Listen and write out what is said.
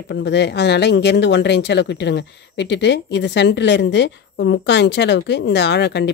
பண்ணும்போது அதனால் இங்கேருந்து 1.5 இன்ச் அளவுக்கு விட்டுடுங்க. விட்டுட்டு இது சென்டர்லேருந்து ஒரு 3/4 இன்ச் அளவுக்கு இந்த ஆழம் கண்டிப்பாக.